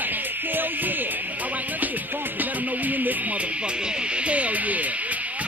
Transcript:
Hell yeah. All right, let's get funky. Let them know we in this motherfucker. Hell yeah.